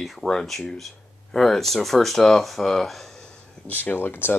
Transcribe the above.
Running shoes. Alright, so first off, I'm just going to look inside.